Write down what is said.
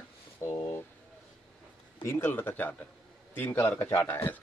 और 3 कलर का चार्ट है, 3 कलर का चार्ट आया है।